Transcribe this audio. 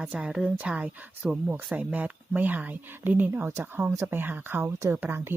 ใจเรื่องชายสวมหมวกใส่แมสไม่หายลินินออกจากห้องจะไปหาเขาเจอปรางทิพย์